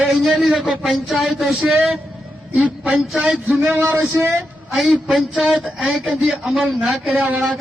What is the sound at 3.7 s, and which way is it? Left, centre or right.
Speech, right.